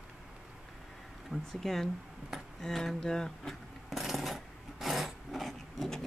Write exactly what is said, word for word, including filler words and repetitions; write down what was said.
Once again, and uh,